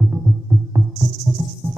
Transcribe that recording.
(no speech)